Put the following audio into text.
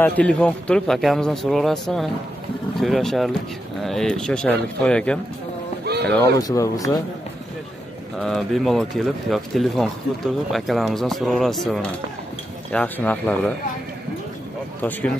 Telefon qilib turib akamizdan so'raverasiz, mana 4 yasharlik, 3 yasharlik toy ekan. Agar oluvchilar bo'lsa, bemalol kelib yoki telefon qilib turib akalarimizdan so'raverasiz mana. Yaxshi narxlarda. Toshkent.